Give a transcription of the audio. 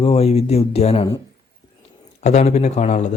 വൈവിധ്യ ഉദ്യാനമാണ്. അതാണ് പിന്നെ കാണാനുള്ളത്.